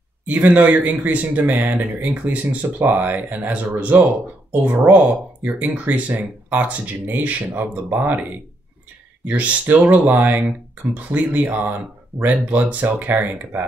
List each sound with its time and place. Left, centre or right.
0.3 s speech: right